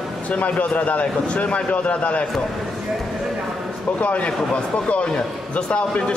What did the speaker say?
Trzymaj biodra daleko, trzymaj biodra daleko. Spokojnie, Kuba, spokojnie. Zostało 50.